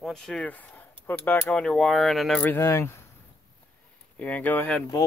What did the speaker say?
Once you've put back on your wiring and everything, you're going to go ahead and bolt